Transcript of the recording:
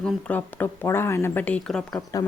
এরকম crop top পরা হয় না, বাট এই ক্রপ টপটা।